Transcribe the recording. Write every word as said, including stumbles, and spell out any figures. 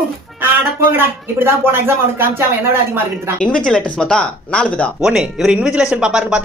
அட போங்கடா, இப்படிதான் போன எக்ஸாம் அவனுக்கு காமிச்சு அவன் என்ன விட அதிகமா எடுத்துட்டான். இன்விஜிலேட்டர்ஸ் மொத்தம் நாலு விதம். ஒன்னு, இவர் இன்விஜிலேஷன் பாப்பாருன்னு.